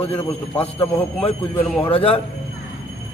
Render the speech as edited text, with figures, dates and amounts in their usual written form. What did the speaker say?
যেটা প্রশ্ন, পাঁচটা মহকুমায় কুচবিহার মহারাজা।